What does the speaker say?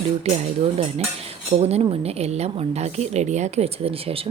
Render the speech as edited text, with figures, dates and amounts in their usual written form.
Duty ആയതുകൊണ്ട് തന്നെ പോകുന്നതിന് മുന്നേ എല്ലാം ഉണ്ടാക്കി റെഡിയാക്കി വെച്ചതിന് ശേഷം.